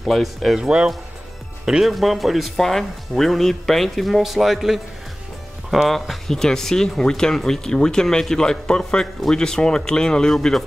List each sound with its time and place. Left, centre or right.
0.0 s speech: centre
0.6 s speech: centre
1.7 s speech: centre